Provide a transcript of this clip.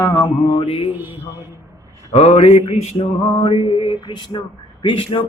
Hare Hare, Hare Krishna Hare Krishna Krishna.